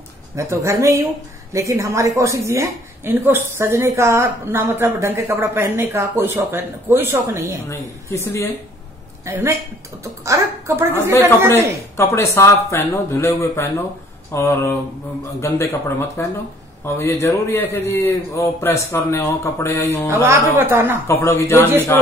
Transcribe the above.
मैं तो घर में ही हूँ, लेकिन हमारे कौशिक जी हैं, इनको सजने का ना मतलब ढंग के कपड़ा पहनने का कोई शौक है, कोई शौक नहीं है। नहीं, किस लिए? नहीं तो अरे कपड़े किस लिए पहने जाते हैं? कपड़े साफ पहनो, धुले हुए पहनो और गंदे कपड़े मत पहनो। और ये जरूरी है कि जी वो प्रेस करने हो कपड़े आई हो। अब आप ही बताना, कपड़ों की जान निकाल।